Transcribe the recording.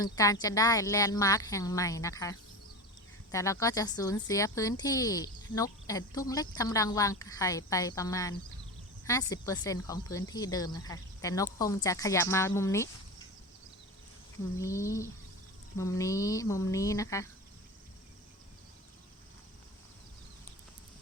การจะได้แลนด์มาร์คแห่งใหม่นะคะ แต่เราก็จะสูญเสียพื้นที่นกแอ่นทุ่งเล็กทำรังวางไข่ไปประมาณ 50%ของพื้นที่เดิมนะคะ แต่นกคงจะขยับมามุมนี้ มุมนี้ มุมนี้ มุมนี้นะคะ